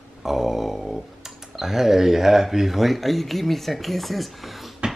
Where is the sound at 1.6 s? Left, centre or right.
Centre.